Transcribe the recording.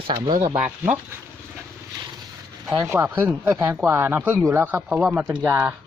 300กว่าบาทเนาะ แพงกว่าผึ้งเอ้ยแพงกว่าน้ำผึ้งอยู่แล้วครับ เพราะว่ามันเป็นยา